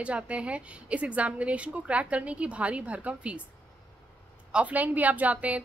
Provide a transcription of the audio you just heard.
जाते हैं इस एग्जामिनेशन को क्रैक करने की भारी भरकम फीस। ऑफलाइन भी आप जाते हैं।